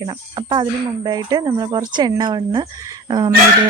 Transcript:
അപ്പോൾ അതിന് മുമ്പായിട്ട് നമ്മൾ കുറച്ച് എണ്ണ ഒന്ന് മൈദ.